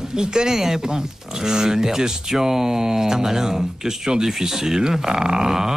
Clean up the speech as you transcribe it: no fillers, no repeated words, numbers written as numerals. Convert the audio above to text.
Il connaît les réponses. Une question. Un malin. Question difficile. Ah.